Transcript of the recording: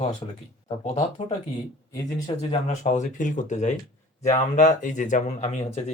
আসলে কি? তা পদার্থটা কি, এই জিনিসটা যদি আমরা সহজে ফিল করতে যাই, যে আমরা এই যে যেমন আমি হচ্ছে যে।